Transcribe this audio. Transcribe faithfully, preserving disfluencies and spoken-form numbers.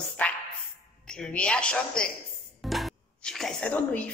Start the reaction things. You guys, I don't know if.